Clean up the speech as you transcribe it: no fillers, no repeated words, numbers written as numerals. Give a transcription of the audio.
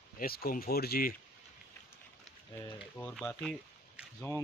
एस्कॉम 4G और बाकी Jong.